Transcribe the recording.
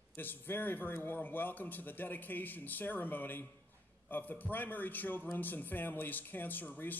This very, very warm welcome to the dedication ceremony of the Primary Children's and Families Cancer Research.